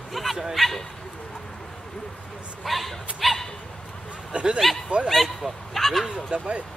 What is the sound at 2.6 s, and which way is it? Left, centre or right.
Speech, centre.